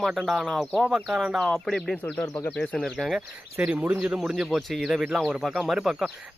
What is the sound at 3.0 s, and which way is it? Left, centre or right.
Speech, centre.